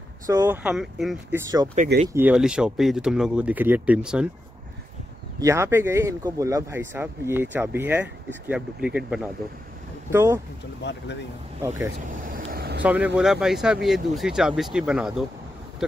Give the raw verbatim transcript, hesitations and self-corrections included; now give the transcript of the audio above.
सो, हम इन इस शॉप पे गए, ये वाली शॉप पे, ये जो तुम लोगों को दिख रही है टिमसन, यहाँ पे गए, इनको बोला भाई साहब ये चाबी है, इसकी आप डुप्लीकेट बना दो। तो चलो बाहर निकले। ओके, सो हमने बोला भाई साहब ये दूसरी चाबी इसकी बना दो। तो।